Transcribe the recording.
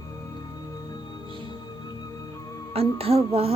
ಅಂತಃವಾಹ.